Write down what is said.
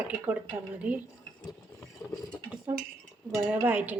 ആക്കി കൊടുത്താൽ മതി. ഇതിപ്പം വേവായിട്ടുണ്ട്.